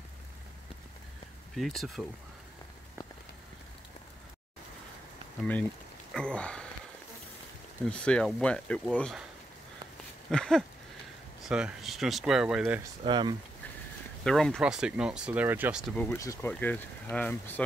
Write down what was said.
Beautiful. I mean, oh, you can see how wet it was. So just going to square away this. They're on Prussik knots, so they're adjustable, which is quite good. So